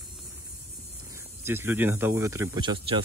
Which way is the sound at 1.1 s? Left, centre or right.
Centre.